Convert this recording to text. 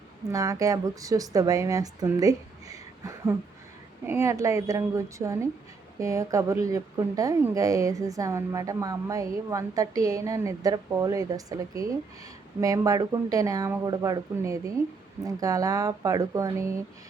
నాకే ఆ బుక్స్ చూస్తే భయం వేస్తుంది. ఇంకా అట్లా ఇద్దరం కూర్చొని ఏ కబుర్లు చెప్పుకుంటా ఇంకా వేసేసామన్నమాట. మా అమ్మాయి 1:30 అయినా నిద్ర పోలేదు అసలుకి. మేము పడుకుంటేనే ఆమె కూడా పడుకునేది. ఇంకా అలా పడుకొని.